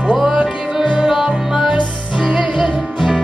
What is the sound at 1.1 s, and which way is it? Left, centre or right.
Music, centre.